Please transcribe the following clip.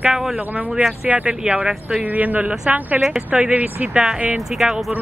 Chicago, luego me mudé a Seattle y ahora estoy viviendo en Los Ángeles. Estoy de visita en Chicago por